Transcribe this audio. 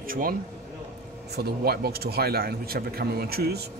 H1 for the white box to highlight and whichever camera one choose.